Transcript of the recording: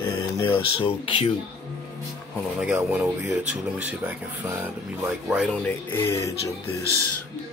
And they are so cute. Hold on, I got one over here too. Let me see if I can find them. Be like right on the edge of this.